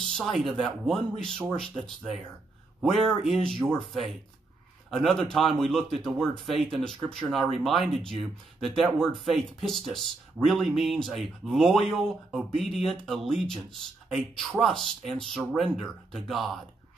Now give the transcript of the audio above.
Sight of that one resource that's there. Where is your faith? Another time we looked at the word faith in the scripture, and I reminded you that that word faith, pistis, really means a loyal, obedient allegiance, a trust and surrender to God.